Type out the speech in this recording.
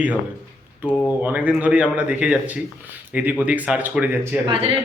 হবে। তো অনেকদিন ধরেই আমরা দেখে যাচ্ছি, এদিক ওদিক সার্চ করে যাচ্ছি। আর বাজারের।